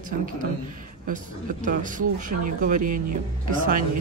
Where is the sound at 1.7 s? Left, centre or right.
Right.